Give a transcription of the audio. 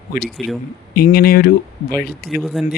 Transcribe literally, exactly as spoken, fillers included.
ഒരിക്കലും ഇങ്ങനെയൊരു വഴിത്തിരിവ് തന്റെ.